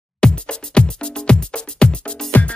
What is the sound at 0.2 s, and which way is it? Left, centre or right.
Music, left.